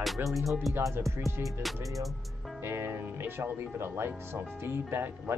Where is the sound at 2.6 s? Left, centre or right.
Right.